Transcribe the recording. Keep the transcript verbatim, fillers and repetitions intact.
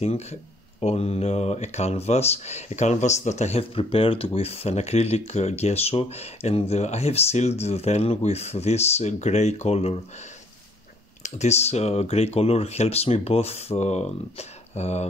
On uh, a canvas, a canvas that I have prepared with an acrylic uh, gesso, and uh, I have sealed then with this uh, gray color. This uh, gray color helps me both um, uh,